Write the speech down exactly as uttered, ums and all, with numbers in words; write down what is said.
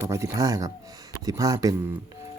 ต่อไป สิบห้า ครับ สิบห้า เป็น